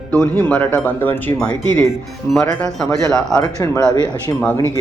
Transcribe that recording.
दोन्ही मराठा बांधवांची माहिती देत मराठा समाजाला आरक्षण मिळावे अशी मागणी केली.